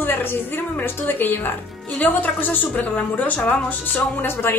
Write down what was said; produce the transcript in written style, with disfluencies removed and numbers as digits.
Pude resistirme y me los tuve que llevar. Y luego otra cosa súper glamurosa, vamos, son unas braguitas.